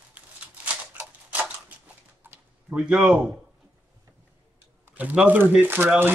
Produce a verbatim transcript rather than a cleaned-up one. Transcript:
Here we go. Another hit for Elliot.